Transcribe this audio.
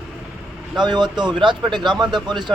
ನಾವಿವತ್ತು ವಿರಾಜಪೇಟೆ ಗ್ರಾಮಾಂತರ ಪೊಲೀಸ್.